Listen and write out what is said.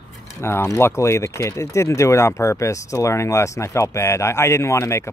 Luckily, the kid didn't do it on purpose. It's a learning lesson. I felt bad. I didn't want to make a